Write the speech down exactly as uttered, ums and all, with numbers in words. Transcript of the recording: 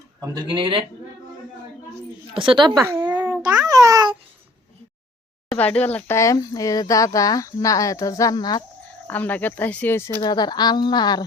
আমি তো কিনে রে। ছোট আব্বা বাড়িওয়ালা টাইম। এ দাদা না তো জান্নাত আমরা কেতাইছি হয়েছে দাদার আলনার।